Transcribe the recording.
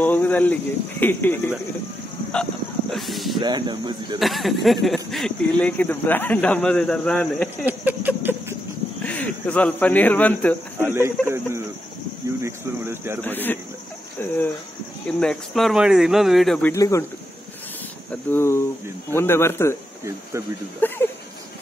ಹೋಗುದಲ್ಲಿಗೆ. Brand ambassador. ಈ ಲೇಕಿದ್ದು brand ambassador ನಾನೇ. ಸ್ವಲ್ಪ ನೀರು ಬಂತು. ಆ ಲೇಕ್ ಅನ್ನು ಇವನು ಎಕ್ಸ್ಪ್ಲೋರ್ ಮಾಡೋಷ್ಟು ಯಾರು ಮಾಡಿರಲಿಲ್ಲ. ಇನ್ನು ಎಕ್ಸ್ಪ್ಲೋರ್ ಮಾಡಿದ ಇನ್ನೊಂದು ವಿಡಿಯೋ ಬಿಡ್ಲಿಕ್ಕೆ ಉಂಟು, ಅದು ಮುಂದೆ ಬರ್ತದೆ. ಎಂತ ಬಿಡುದ.